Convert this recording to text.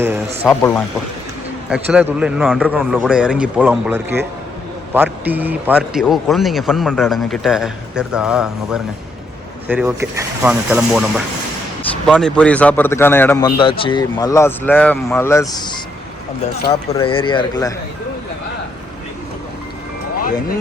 சாப்பிட்லாம். இப்போ ஆக்சுவலாக இது உள்ள இன்னும் அண்டர் கிரவுண்டில் கூட இறங்கி போகலாம் போல இருக்குது. பார்ட்டி பார்ட்டி, ஓ குழந்தைங்க ஃபன் பண்ணுற இடங்க கிட்ட தெரியுதா? அங்கே பாருங்கள். சரி ஓகே, வாங்க கிளம்புவோம் நம்ம. பானிபூரி சாப்பிட்றதுக்கான இடம் வந்தாச்சு. மல்லாஸில் மலஸ் அந்த சாப்பிட்ற ஏரியா இருக்குல்ல. எங்கே?